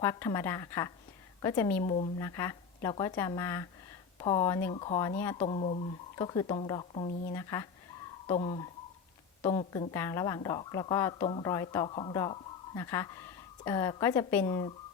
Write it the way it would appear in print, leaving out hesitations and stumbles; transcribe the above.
ควักธรรมดาค่ะ ก็จะมีมุมนะคะ เราก็จะมา พอ1คอเนี่ยตรงมุมก็คือตรงดอกตรงนี้นะคะ ตรงกึ่งกลางระหว่างดอก แล้วก็ตรงรอยต่อของดอกนะคะ ก็จะเป็น